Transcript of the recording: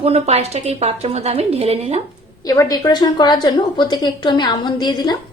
সম্পূর্ণ পায়েসটাকে এই পাত্রের মধ্যে আমি ঢেলে নিলাম। এবার ডেকোরেশন করার জন্য উপর থেকে একটু আমি আমন্ড দিয়ে দিলাম।